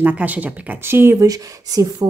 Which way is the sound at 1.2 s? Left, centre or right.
Right.